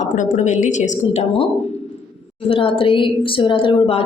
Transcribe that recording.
అప్పుడప్పుడు వెళ్ళి చేసుకుంటాము. శివరాత్రి కూడా బాగా.